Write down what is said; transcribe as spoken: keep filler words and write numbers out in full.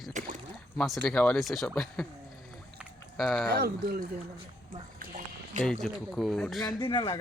মাছের খাওয়া লিছে সব। এই যে পুকুর।